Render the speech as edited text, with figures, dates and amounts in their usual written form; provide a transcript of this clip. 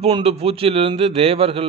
பூண்டு பூச்சியிலிருந்து தேவர்கள்.